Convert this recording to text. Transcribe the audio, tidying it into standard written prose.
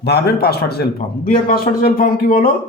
ভার্বের past participle form. Do এর past participle form কি বলো?